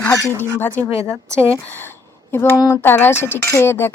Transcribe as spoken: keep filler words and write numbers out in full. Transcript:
ভাজি, ডিম ভাজি হয়ে যাচ্ছে এবং তারা সেটি খেয়ে দেখ।